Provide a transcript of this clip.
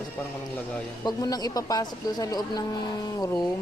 Kasi parang walang lagayan. Huwag mo nang ipapasok doon sa loob ng room.